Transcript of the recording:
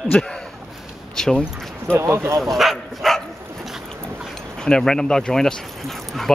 Chilling. So focused on the And then random dog joined us.